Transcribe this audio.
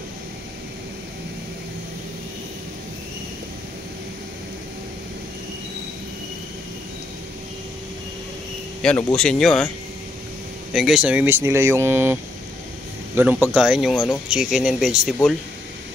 Yan, ubusin nyo ha. Yan guys, namimiss nila yung ganong pagkain, yung ano, chicken and vegetable.